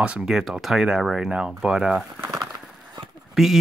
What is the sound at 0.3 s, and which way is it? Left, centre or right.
Speech, centre.